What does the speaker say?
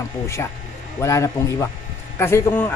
Po siya. Wala na pong iba. Kasi itong